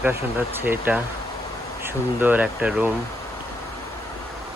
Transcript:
লোকেশনটা হচ্ছে এটা, সুন্দর একটা রুম।